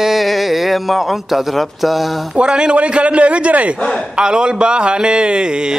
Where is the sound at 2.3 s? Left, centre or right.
Right.